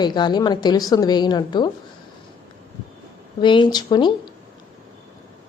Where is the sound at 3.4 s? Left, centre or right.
Centre.